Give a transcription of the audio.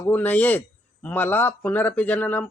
नयेत. मला पुनरपि जननम.